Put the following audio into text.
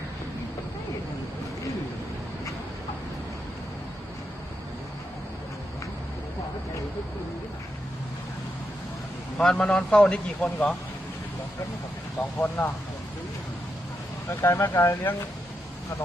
พรานมานอนเฝ้านี่กี่คนก่อ สองคนเนาะ แม่ไก่ แม่ไก่เลี้ยงขน